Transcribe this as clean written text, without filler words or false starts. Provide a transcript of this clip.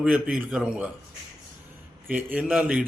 وی اپیل کروں گا کہ ایہناں۔